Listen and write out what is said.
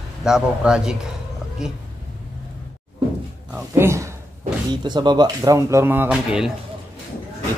Davao Project. Okay. Okay. Dito sa baba, ground floor mga kamukil.